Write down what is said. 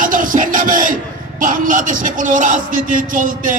আদর্শের নামে বাংলাদেশে কোনো রাজনীতি চলতে।